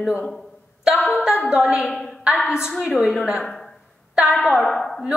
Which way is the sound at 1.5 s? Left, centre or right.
Centre.